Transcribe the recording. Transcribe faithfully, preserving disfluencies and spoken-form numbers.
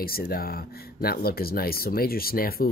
Makes it uh, not look as nice. So major snafu.